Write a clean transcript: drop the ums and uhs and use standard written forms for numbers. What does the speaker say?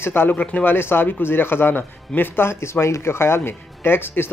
से ताल्लुक़ रखने वाले साबिक वज़ीर ख़जाना मिफ्ताह इस्माइल के ख्याल में टैक्स।